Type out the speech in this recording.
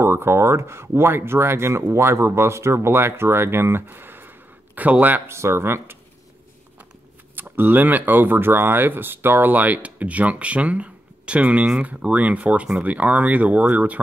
Card, White Dragon Wyverbuster, Black Dragon Collapse Servant, Limit Overdrive, Starlight Junction, Tuning, Reinforcement of the Army, The Warrior